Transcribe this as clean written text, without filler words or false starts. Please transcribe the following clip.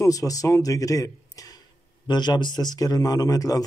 60 degrés. برجع بستذكر المعلومات.